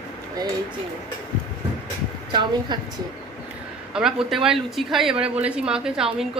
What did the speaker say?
এই যে চাউমিন খাচ্ছি আমরা, প্রত্যেকবার লুচি খাই, এবারে বলেছি মাকে চাউমিন।